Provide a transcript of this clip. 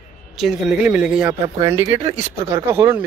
Change करने के लिए मिलेगा। यहाँ पे आपको इंडिकेटर, इस प्रकार का हॉर्न।